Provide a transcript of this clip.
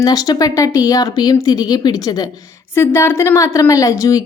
നഷ്ടപ്പെട്ട TRPയും തിരികെ പിടിച്ചത്. സിദ്ധാർത്ഥിന് മാത്രമല്ല ജൂഹി.